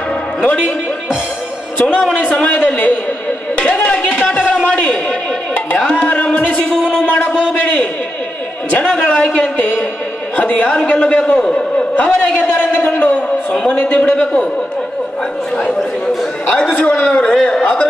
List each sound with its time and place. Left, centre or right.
0.4 s a man's voice: left
2.1 s a man's voice: left
3.6 s a sound: left
5.9 s music: left
6.7 s a sound: centre
8.7 s a man's voice: centre
15.5 s a man's voice: left